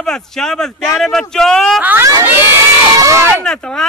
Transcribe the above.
शाबाश शाबाश प्यारे बच्चों।